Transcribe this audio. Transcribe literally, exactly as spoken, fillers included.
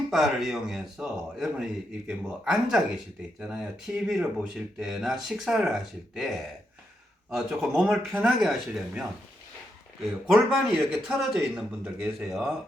바를 이용해서 여러분이 이렇게 뭐 앉아 계실 때 있잖아요. 티비를 보실 때나 식사를 하실 때 어, 조금 몸을 편하게 하시려면 그 골반이 이렇게 틀어져 있는 분들 계세요.